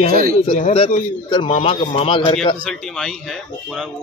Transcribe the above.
Sir मामा घर का team आई है, वो पूरा।